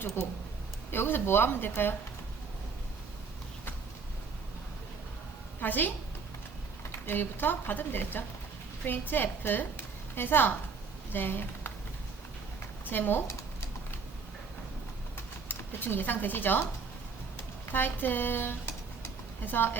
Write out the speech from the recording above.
주고 여기서 뭐 하면 될까요? 다시 여기부터 받으면 되겠죠. printf 해서 이제 제목 대충 예상되시죠? 타이틀 해서.